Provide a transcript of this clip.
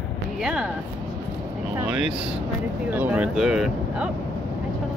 Yeah. Nice. Quite a few Another one right there. Oh, I totally.